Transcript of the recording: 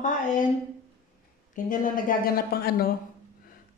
Kain. Ganyan lang nagaganap ang ano.